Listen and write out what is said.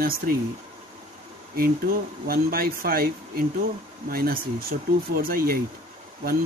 3 into 1 by 5 into minus 3. So 2 4s are 8. 1.